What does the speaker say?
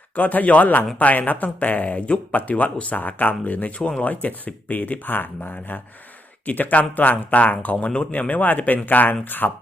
ก็ถ้าย้อนหลังไปนับตั้งแต่ยุคปฏิวัติอุตสาหกรรม หรือในช่วง 170 ปีที่ผ่านมานะฮะ กิจกรรมต่างๆของมนุษย์เนี่ยไม่ว่าจะเป็นการขับ